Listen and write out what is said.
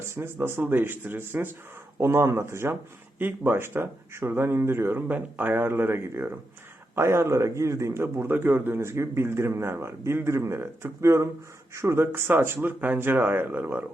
Nasıl değiştirirsiniz onu anlatacağım. İlk başta şuradan indiriyorum. Ben ayarlara giriyorum. Ayarlara girdiğimde burada gördüğünüz gibi bildirimler var. Bildirimlere tıklıyorum. Şurada kısa açılır pencere ayarları var.